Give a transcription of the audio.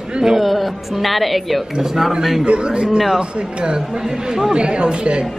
No. It's not an egg yolk. It's not a mango, right? No. It's like a poached egg.